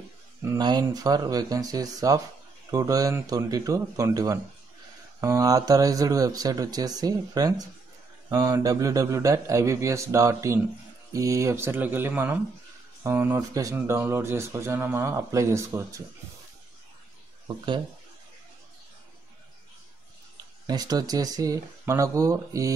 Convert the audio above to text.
9 for vacancies of 2022-21. Authorized website వచ్చేసి friends www.ibps.in. ఈ వెబ్సైట్లోకి వెళ్ళి మనం నోటిఫికేషన్ డౌన్లోడ్ చేసుకోవచ్చు అని మనం అప్లై చేసుకోవచ్చు. ఓకే, నెక్స్ట్ వచ్చేసి మనకు ఈ